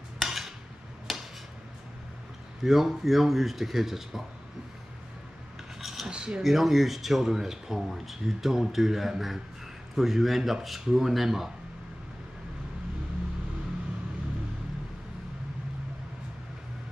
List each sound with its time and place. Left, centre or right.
0.2 s a sound: centre
2.6 s speech: centre
5.8 s cutlery: centre
6.0 s speech: centre
6.4 s speech: centre